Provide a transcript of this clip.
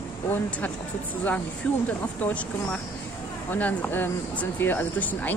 und hat auch sozusagen die Führung dann auf Deutsch gemacht. Und dann sind wir also durch den